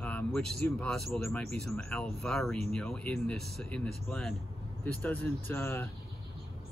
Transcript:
Which is even possible there might be some Alvarinho in this blend. This doesn't.